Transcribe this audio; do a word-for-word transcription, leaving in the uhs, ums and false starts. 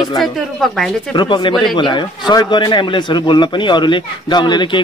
त्यो रूपक भाइले चाहिँ रूपकले मात्रै बोलायो, सहयोग गरेन एम्बुलेन्सहरू बोल्न पनि अरूले गाउँलेले केही।